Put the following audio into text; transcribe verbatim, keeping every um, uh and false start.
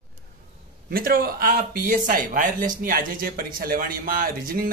મિત્રો, આ પીએસઆઈ વાયરલેસની આજે જે પરીક્ષા લેવાની એમાં રિઝનિંગ.